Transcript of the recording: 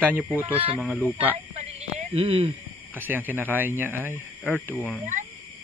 Niyo po ito sa mga lupa. Kasi ang kinakain niya ay earthworm.